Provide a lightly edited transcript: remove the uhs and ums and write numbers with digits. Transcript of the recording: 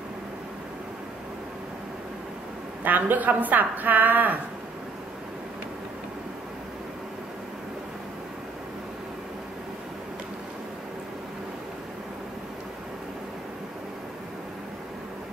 ตามด้วยคำศัพท์ค่ะ